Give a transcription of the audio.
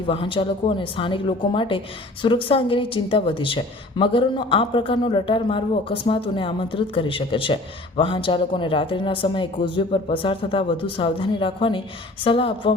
વાહન ચાલકો અને સ્થાનિક લોકો માટે સુરક્ષા અંગેની ચિંતા વધી છે. મગરોનો આ પ્રકારનો લટાર મારવો અકસ્માતોને આમંત્રિત કરી શકે છે. વાહન ચાલકોને રાત્રિના સમયે કોઝવે પર પસાર થતા વધુ સાવધાની રાખવાની સલાહ આપવામાં.